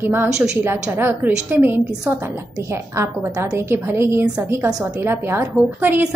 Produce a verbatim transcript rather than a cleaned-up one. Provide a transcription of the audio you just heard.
की मां सुशीला चरक रिश्ते में इनकी सौतन लगती है। आपको बता दें कि भले ही इन सभी का सौतेला प्यार हो, पर ये।